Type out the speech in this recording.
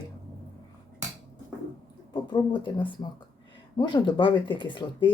Попробувати на смак. Можна додати кислоти.